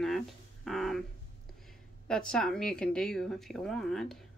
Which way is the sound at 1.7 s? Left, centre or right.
Centre.